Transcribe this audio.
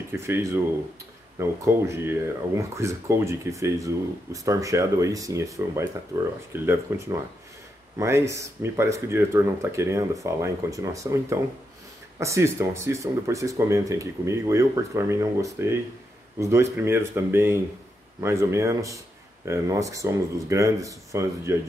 Que fez o... Não, o Koji, alguma coisa Koji que fez o Storm Shadow, aí sim, esse foi um baita ator, eu acho que ele deve continuar. Mas me parece que o diretor não está querendo falar em continuação, então assistam, assistam, depois vocês comentem aqui comigo. Eu particularmente não gostei. Os dois primeiros também, mais ou menos. Nós que somos dos grandes fãs de G.I.